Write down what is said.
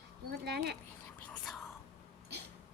หมดแล้วเนี่ย